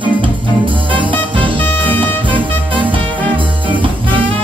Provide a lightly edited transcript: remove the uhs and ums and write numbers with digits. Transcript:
(no speech)